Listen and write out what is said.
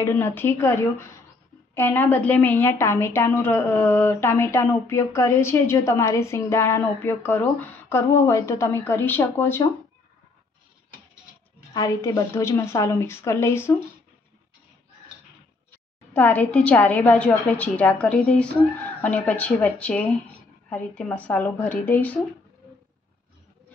નથી કર્યો, એના બદલે મેં અહીંયા ટામેટાનો ઉપયોગ કર્યો છે. જો તમારે શિંગદાણાનો ઉપયોગ કરવો હોય તો તમે કરી શકો છો. આ રીતે બધો જ મસાલો મિક્સ કરી લઈશું. તો આ રીતે ચારે બાજુ આપણે ચીરા કરી દઈશું અને પછી વચ્ચે આ રીતે મસાલો ભરી દઈશું.